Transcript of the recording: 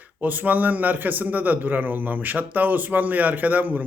Osmanlı'nın arkasında da duran olmamış. Hatta Osmanlı'yı arkadan vurmuş.